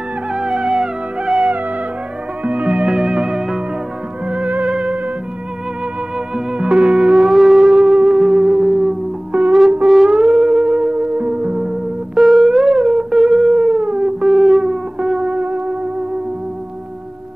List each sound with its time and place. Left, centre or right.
0.3 s music: centre
2.4 s music: right
2.9 s theremin: centre
4.3 s music: right
6.1 s music: centre
9.3 s music: centre
11.6 s music: centre
14.2 s music: centre
15.3 s music: right